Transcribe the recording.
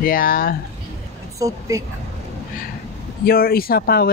Yeah. It's so thick. Your isa pa.